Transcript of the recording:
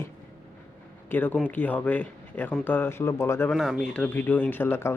কীরকম কী হবে এখন তো আর আসলে বলা যাবে না। আমি এটার ভিডিও ইনশাল্লাহ কাল।